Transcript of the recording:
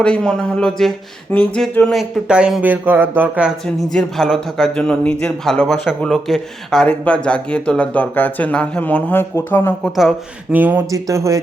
করেই মনে হলো যে নিজের জন্য একটু টাইম বের করার দরকার আছে, নিজের ভালো থাকার জন্য, নিজের ভালোবাসাগুলোকে আরেকবার জাগিয়ে তোলার দরকার আছে। নাহলে মনে হয় কোথাও না কোথাও নিমজ্জিত হয়ে।